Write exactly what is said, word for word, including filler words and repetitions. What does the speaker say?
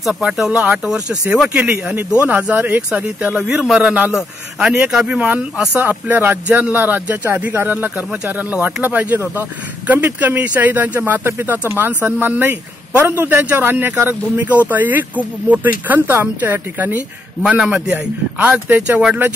पाठवला, आठ वर्ष सेवा केली आणि दोन हजार एक साली त्याला वीरमरण आलं. आणि एक अभिमान असं आपल्या राज्यांना, राज्याच्या अधिकाऱ्यांना, कर्मचाऱ्यांना वाटलं पाहिजे होता. कमीत कमी शहीदांच्या मातापिताचा मान सन्मान नाही, परंतु त्यांच्यावर अन्यायकारक भूमिका होत आहे. ही खूप मोठी खंत आमच्या या ठिकाणी मनामध्ये आहे. आज त्याच्या वडिलाची.